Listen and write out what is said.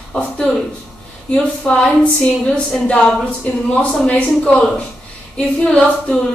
Of tulips. You'll find singles and doubles in the most amazing colors. If you love tulips,